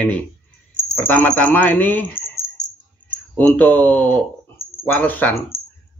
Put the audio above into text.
Ini pertama-tama ini untuk walesan.